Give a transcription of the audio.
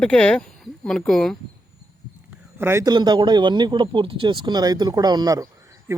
ఇప్పటికే మనకు రైతులంతా కూడా ఇవన్నీ కూడా పూర్తి చేసుకున్న రైతులు కూడా ఉన్నారు.